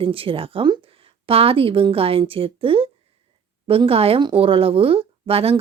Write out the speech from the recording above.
சீரகம், பாதி வெங்காயம் சேர்த்து வெங்காயம் ஓரளவு வதங்க.